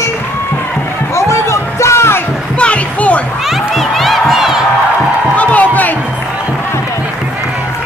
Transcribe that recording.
Or we will die fighting for it. Come on, baby.